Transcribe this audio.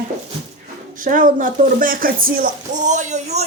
Ще одна торбека ціла. Ой-ой-ой.